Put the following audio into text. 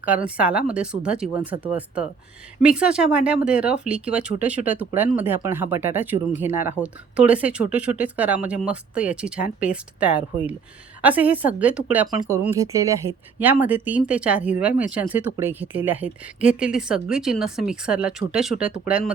कारण सालामध्ये सुद्धा जीवनसत्व असतं. मिक्सरच्या भांड्यामध्ये रफली किंवा छोट्या छोट्या तुकड्यांमध्ये आपण हा बटाटा चिरून घेणार आहोत. थोडेसे छोटे छोटेच करा, म्हणजे मस्त याची छान पेस्ट तयार होईल. असे हे सगळे तुकडे आपण करून घेतलेले आहेत. यामध्ये 3 ते 4 हिरव्या मिरच्यांचे तुकडे घेतलेले आहेत. घेतलेली सगळी जिन्नस मिक्सरला छोट्या छोट्या तुकड्यांमध्ये.